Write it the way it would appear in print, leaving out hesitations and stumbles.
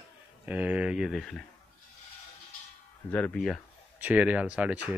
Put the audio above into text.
ये देख लें, ज़रबिया 6 रियाल, 6.5।